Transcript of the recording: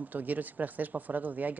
Τον κύριο Τσίπρα χθες που αφορά το διάγγελμα.